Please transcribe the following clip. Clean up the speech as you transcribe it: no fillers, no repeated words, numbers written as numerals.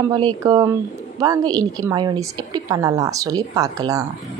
வலைக்கும். வாங்க இன்னைக்கு மயோனிஸ் எப்படி பண்ணலாம் சொல்லி பார்க்கலாம்.